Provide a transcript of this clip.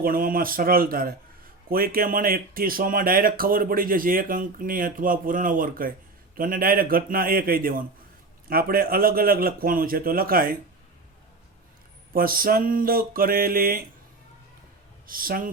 ગણવામાં સરળતા રહે. કોઈ કે મને 1થી 100માં ડાયરેક્ટ ખબર પડી જશે, એક અંકની અથવા પૂર્ણ વર્ગ કહે તો એને ડાયરેક્ટ ઘટના એ કહી દેવાનું. આપણે અલગ અલગ લખવાનું છે, તો લખાય પસંદ કરેલી.